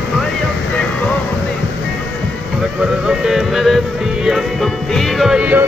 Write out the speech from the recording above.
Yo te conocí. Recuerdo que me decías contigo yo.